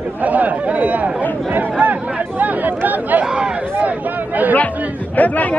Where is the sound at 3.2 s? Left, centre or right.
Right.